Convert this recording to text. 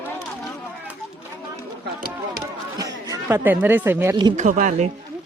ป้าแตนไม่ได้ใส่แมสรีบเข้าบ้านเลย